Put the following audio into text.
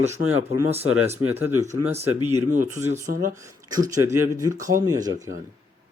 Çalışma yapılmazsa, resmiyete dökülmezse bir 20-30 yıl sonra Kürtçe diye bir dil kalmayacak yani.